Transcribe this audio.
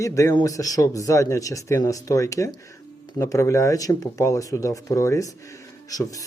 І дивимося, щоб задня частина стойки направляючим попала сюди в проріз, щоб